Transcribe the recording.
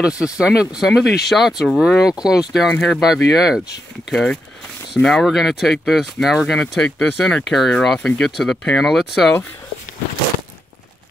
Notice that some of these shots are real close down here by the edge. Okay, so now we're going to take this inner carrier off and get to the panel itself.